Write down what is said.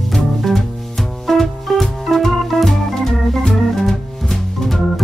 (no speech)